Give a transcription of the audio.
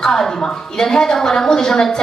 القادمة. إذا هذا هو نموذج من.